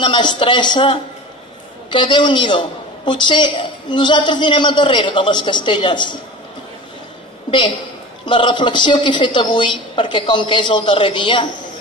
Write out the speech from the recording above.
Mestressa que Déu-n'hi-do. Potser nosaltres anirem a darrere de les castelles. Bé, la reflexió que he fet avui, perquè com que és el darrer dia,